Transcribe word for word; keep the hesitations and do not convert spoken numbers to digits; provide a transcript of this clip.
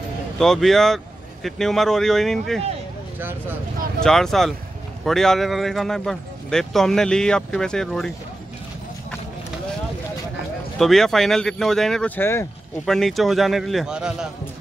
तो भैया कितनी उम्र हो रही हो इनकी? चार साल। चार साल। थोड़ी आगे देखना एक बार, देख तो हमने ली आपकी वैसे थोड़ी। तो भैया फाइनल कितने हो जाएंगे, कुछ है ऊपर नीचे हो जाने के लिए? बारह लाख।